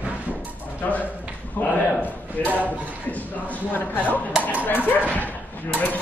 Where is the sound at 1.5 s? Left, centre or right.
Left.